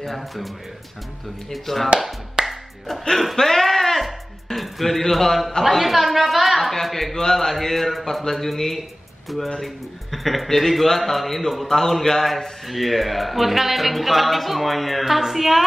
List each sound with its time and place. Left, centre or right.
0.0 s speech: centre
1.5 s speech: centre
2.4 s music: right
3.1 s speech: centre
3.3 s music: centre
5.1 s a man's voice: centre
7.2 s mantra: centre
10.1 s speech: centre
11.7 s mantra: centre
12.2 s speech: centre